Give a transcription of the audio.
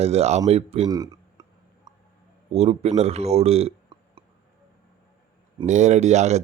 எனது அமைப்பின் உறுப்பினர்களோடு நேரடியாக.